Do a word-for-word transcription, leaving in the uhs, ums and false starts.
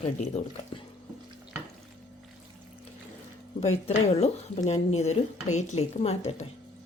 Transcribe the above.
Spread ചെയ്ത് കൊടുക്കാം. അപ്പോൾ ഇത്രയേ ഉള്ളൂ. അപ്പോൾ ഞാൻ ഇനി ഇതൊരു പ്ലേറ്റിലേക്ക് മാറ്റട്ടെ.